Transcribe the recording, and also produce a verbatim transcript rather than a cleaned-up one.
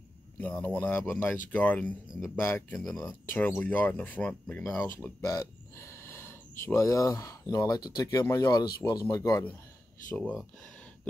You know, I don't wanna have a nice garden in the back and then a terrible yard in the front, making the house look bad. So I, uh, you know, I like to take care of my yard as well as my garden. So, uh,